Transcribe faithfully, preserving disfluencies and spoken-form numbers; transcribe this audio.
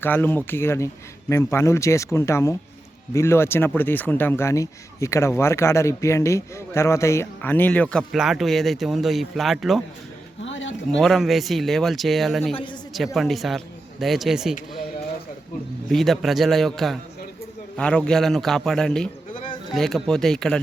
కాళ్ళు మొక్కి కానీ మేము పనులు చేసుకుంటాము. బిల్లు వచ్చినప్పుడు తీసుకుంటాం, కానీ ఇక్కడ వర్క్ ఆర్డర్ ఇప్పియండి. తర్వాత ఈ అనిల్ యొక్క ప్లాటు ఏదైతే ఉందో, ఈ ప్లాట్లో మోరం వేసి లెవెల్ చేయాలని చెప్పండి సార్. దయచేసి బీద ప్రజల యొక్క ఆరోగ్యాలను కాపాడండి. లేకపోతే ఇక్కడ.